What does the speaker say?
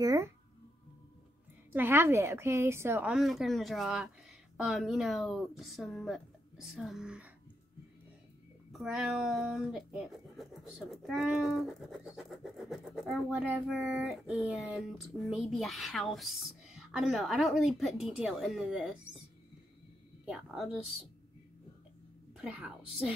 Here. And I have it, okay? So I'm gonna draw, you know, some ground and some ground or whatever, and maybe a house. I don't know. I don't really put detail into this. Yeah, I'll just put a house.